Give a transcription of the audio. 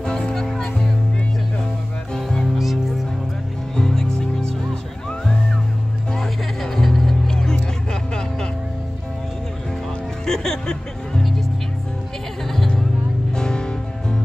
You look like a cop. You just can't see.